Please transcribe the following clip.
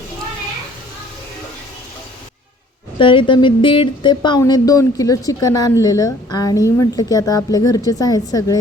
तर इथं मी 1.5 ते 1.75 किलो चिकन आणलेलं आणि म्हटलं की आता आपले घरचेच आहेत सगळे.